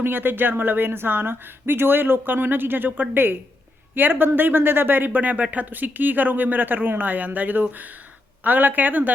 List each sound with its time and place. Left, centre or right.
0.0 s speech: right